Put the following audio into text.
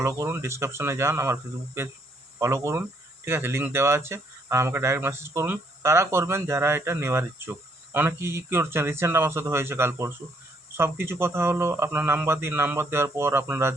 Follow করুন, ডিসক্রিপশানে যান, আমার Facebook page follow করুন, ঠিক আছে, লিঙ্ক দেওয়া আছে। আর আমাকে ডাইরেক্ট মেসেজ করুন। তারা করবেন যারা এটা নেওয়ার ইচ্ছুক। অনেকেই কী করছেন, রিসেন্ট আমার সাথে হয়েছে কাল পরশু, সব কিছু কথা হলো, আপনার নাম্বার দিন, নাম্বার দেওয়ার পর আপনারা।